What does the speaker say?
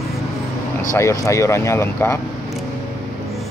Dan sayur-sayurannya lengkap.